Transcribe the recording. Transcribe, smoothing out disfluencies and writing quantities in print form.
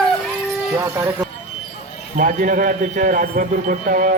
या कार्यक्रम माजी नगराध्यक्ष राजबहादूर कोट्टावर.